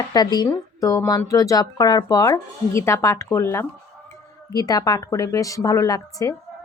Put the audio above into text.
একটা দিন। তো মন্ত্র জপ করার পর গীতা পাঠ করলাম। গীতা পাঠ করে বেশ ভালো লাগছে।